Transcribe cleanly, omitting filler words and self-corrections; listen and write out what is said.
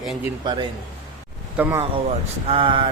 Engine pa rin. Ito mga kaworks,